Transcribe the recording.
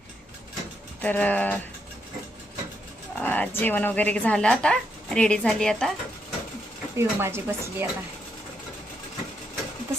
तर जेवण वगैरे झालं, आता रेडी झाली. आता पिहू माझी बसली आता.